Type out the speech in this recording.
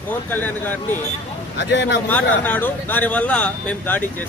పవన్ కళ్యాణ్ గారిని అజయ్ మాట అన్నాడు, దానివల్ల మేము దాడి చేశాం.